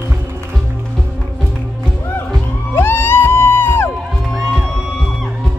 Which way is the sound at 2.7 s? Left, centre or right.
Left.